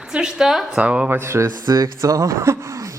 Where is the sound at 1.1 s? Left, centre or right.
Right.